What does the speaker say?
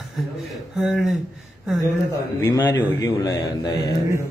बिमारी हो कि उसलाई हेर्दा यार।